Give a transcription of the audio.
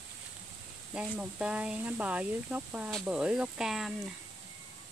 Đây mồng tơi nó bò dưới gốc bưởi, gốc cam nè.